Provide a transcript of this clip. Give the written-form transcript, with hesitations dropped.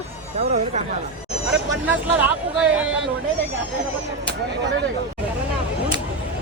अरे 50 ला 10 फुगे.